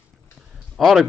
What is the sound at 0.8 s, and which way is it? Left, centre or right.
Speech, centre.